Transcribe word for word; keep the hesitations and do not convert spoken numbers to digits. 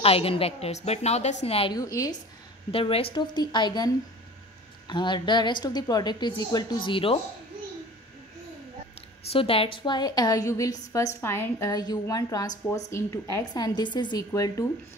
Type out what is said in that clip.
Eigenvectors. But now the scenario is the rest of the eigen uh, the rest of the product is equal to zero. So that's why uh, you will first find uh, u one transpose into x, and this is equal to